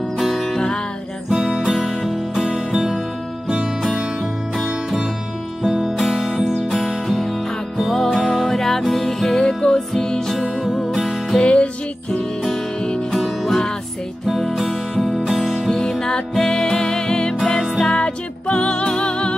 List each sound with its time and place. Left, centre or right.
0.2 s music: centre
5.6 s music: centre
7.1 s music: centre
10.4 s music: centre
11.4 s music: left
13.2 s music: centre
15.7 s music: centre
17.4 s music: centre
17.9 s music: left